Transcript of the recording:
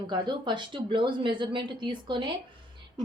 కాదు, first blouse measurement తీసుకొనే.